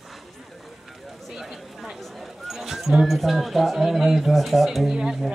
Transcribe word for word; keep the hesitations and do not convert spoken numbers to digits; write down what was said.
Movement on the start there, very burst out being the uh,